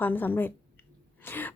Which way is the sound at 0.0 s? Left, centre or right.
Left.